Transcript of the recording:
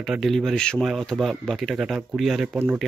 ডেলিভারির সময় অথবা বাকি টাকাটা কুরিয়ারে পণ্যটি।